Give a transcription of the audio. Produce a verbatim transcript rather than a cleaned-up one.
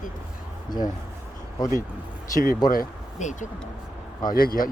이제 어디 집이 뭐래요? 네, 조금 멀어요. 아, 여기야?